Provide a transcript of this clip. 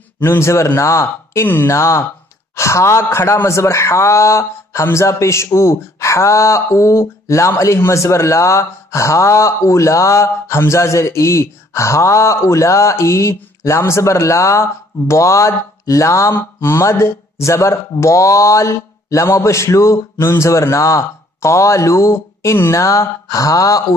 नून ज़बर ना, इन्ना। हा खड़ा मज़बर हा, हमजा पेश उ, हा उ, लाम अलिफ मज़बर ला, हा उला, हमजा ज़र ई, हा उला ई, लाम ज़बर ला, ज़ाद लाम मद ज़बर ज़ाल, लाम पेश लू, नून ज़बर ना, क़ालू इन्ना। हा।